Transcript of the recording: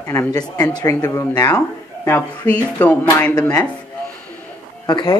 And I'm just entering the room now. Now, please don't mind the mess. Okay.